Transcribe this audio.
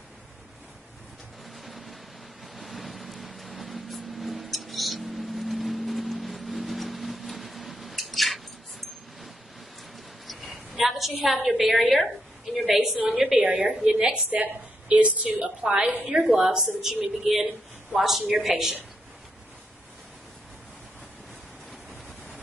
Now that you have your barrier and your basin on your barrier, your next step is to apply your gloves so that you may begin washing your patient.